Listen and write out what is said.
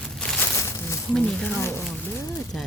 มื้อนี้ก็ เอาออกเด้อจ้ะ